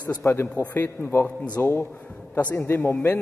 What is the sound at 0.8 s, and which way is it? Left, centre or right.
Speech, left.